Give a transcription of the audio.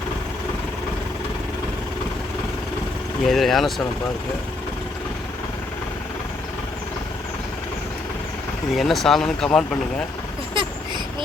இங்கே யானை சாணம் பாருங்க. இது என்ன சாணம்னு கமெண்ட் பண்ணுங்கள்.